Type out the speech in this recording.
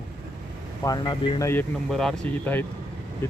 पाळणा बिळणा एक नंबर, आरशी हित आहेत. हे.